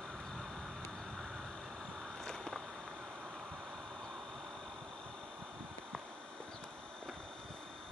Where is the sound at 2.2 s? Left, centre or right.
Centre.